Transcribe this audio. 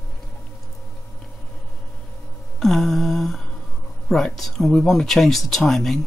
Right, and we want to change the timing.